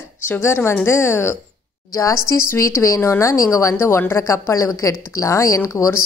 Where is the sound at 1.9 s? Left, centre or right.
Left.